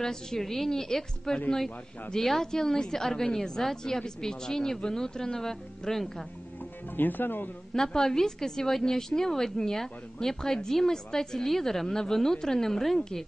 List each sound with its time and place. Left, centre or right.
0.0 s a woman's voice: centre
7.0 s speech: left
7.7 s a woman's voice: centre